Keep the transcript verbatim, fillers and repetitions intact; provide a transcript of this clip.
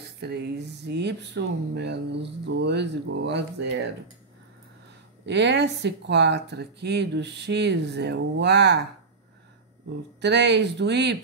três y menos dois igual a zero. Esse quatro aqui do x é o A, o três do y.